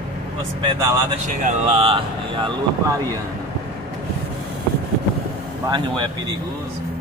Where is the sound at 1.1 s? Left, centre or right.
Right.